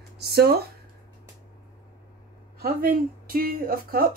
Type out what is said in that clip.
So, having Two of Cups.